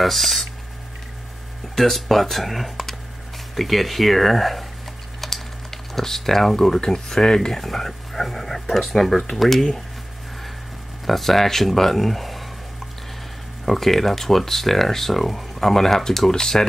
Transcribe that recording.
Press this button to get here. Press down, go to config, and I press number 3. That's the action button. Okay, that's what's there. So I'm gonna have to go to settings.